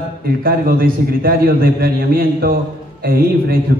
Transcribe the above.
El cargo de secretario de Planeamiento e Infraestructura.